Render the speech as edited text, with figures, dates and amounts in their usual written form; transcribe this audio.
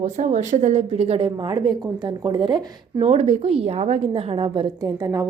ಹೊಸ ವರ್ಷದಲ್ಲೇ ಬಿಡುಗಡೆ ಮಾಡಬೇಕು ಅಂತ ಅಂದ್ಕೊಂಡಿದ್ದಾರೆ. ನೋಡಬೇಕು ಯಾವಾಗಿಂದ ಹಣ ಬರುತ್ತೆ ಅಂತ. ನಾವು.